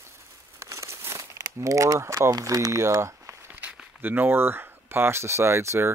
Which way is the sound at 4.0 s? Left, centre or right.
Right.